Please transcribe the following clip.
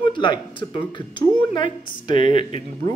Would like to book a 2-night stay in room.